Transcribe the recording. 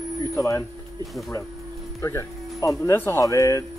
Ut av veien. Ikke noe problem. Ok. Annet enn det så har vi